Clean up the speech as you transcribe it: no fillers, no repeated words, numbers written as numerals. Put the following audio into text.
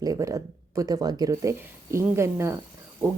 Flavour ಅದ್ಭುತವಾಗಿರುತ್ತೆ. ಇಂಗನ್ನು.